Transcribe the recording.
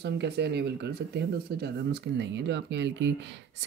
हम कैसे अनेबल कर सकते हैं दोस्तों, ज़्यादा मुश्किल नहीं है। जो आपके मोबाइल की।